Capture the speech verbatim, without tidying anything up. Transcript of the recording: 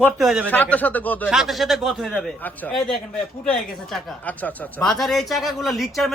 গর্ত হয়ে যাবে। দেখেন। সাথে সাথে গর্ত হয়ে যাবে। সাথে সাথে গর্ত হয়ে যাবে। আচ্ছা। এই দেখেন ভাই, ফুটে হয়ে গেছে চাকা। আচ্ছা আচ্ছা আচ্ছা। বাজারে এই চাকাগুলো লিকচার।